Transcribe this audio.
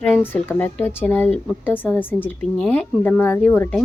Friends, welcome back to channel. முட்டை சாதம் செஞ்சுருப்பீங்க. இந்த மாதிரி ஒரு டைம்.